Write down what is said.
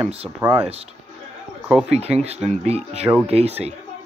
Am surprised. Kofi Kingston beat Joe Gacy.